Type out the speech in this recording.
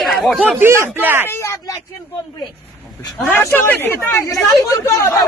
Побіг, блядь! Я, блядь, чим бомбить? А що ти кидаєш?